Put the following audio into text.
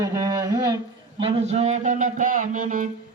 Madhusudana Kamini.